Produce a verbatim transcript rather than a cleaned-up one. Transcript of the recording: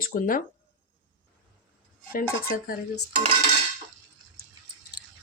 ఉంచుకుందాం. Friends, ఒకసారి curry చూసుకుందాం.